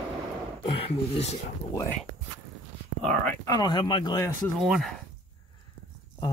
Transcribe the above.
Move this out of the way. All right, I don't have my glasses on.